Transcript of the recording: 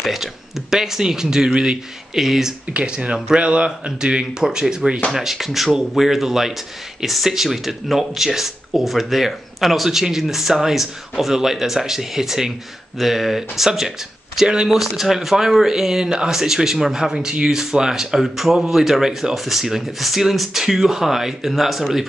better. The best thing you can do really is getting an umbrella and doing portraits where you can actually control where the light is situated, not just over there. And also changing the size of the light that's actually hitting the subject. Generally, most of the time, if I were in a situation where I'm having to use flash, I would probably direct it off the ceiling. If the ceiling's too high, then that's not really